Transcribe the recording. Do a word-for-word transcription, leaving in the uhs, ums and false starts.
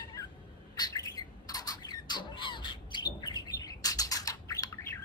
(no speech)